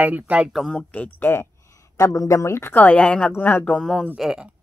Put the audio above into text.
入りたいと思っていて、多分でもいつかはやれなくなると思うんで。